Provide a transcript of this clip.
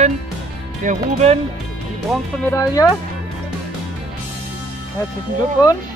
Der Ruben die Bronzemedaille. Herzlichen Glückwunsch.